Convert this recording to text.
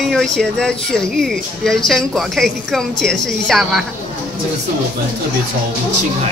有写着雪域人参果，可以跟我们解释一下吗？这个是我们特别从青海。